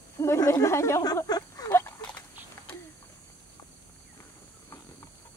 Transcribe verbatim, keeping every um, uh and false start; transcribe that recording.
នុយនៅណាខ្ញុំ។